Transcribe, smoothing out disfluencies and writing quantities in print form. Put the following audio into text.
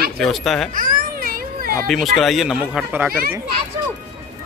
व्यवस्था है। आप भी मुस्कुराइए नमो घाट पर आकर के।